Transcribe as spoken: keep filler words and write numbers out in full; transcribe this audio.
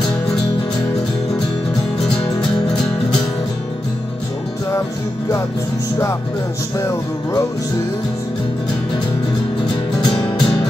Sometimes you've got to stop and smell the roses.